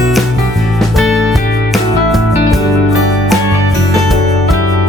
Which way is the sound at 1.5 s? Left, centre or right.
Left.